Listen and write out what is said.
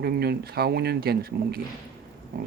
6년, 4, 5년 된 몽기.